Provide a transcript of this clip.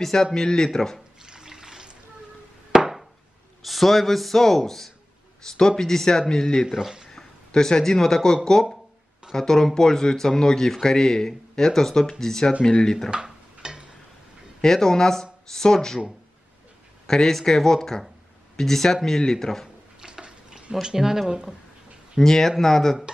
50 миллилитров. Соевый соус 150 миллилитров. То есть один вот такой коп, которым пользуются многие в Корее, это 150 миллилитров. Это у нас соджу, корейская водка, 50 миллилитров. Может, не надо водку? Нет, надо.